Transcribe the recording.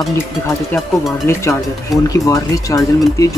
अब दिखा देते हैं आपको wireless charger. Phone की वायरलेस चार्जर मिलती है।